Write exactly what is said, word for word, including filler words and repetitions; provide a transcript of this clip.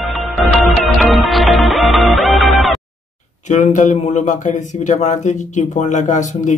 চলুন তাহলে মূলো মাখা রেসিপিটা বানাতে কি কি উপকরণ লাগে আসুন দেখি।